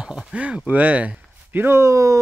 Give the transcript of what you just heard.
왜?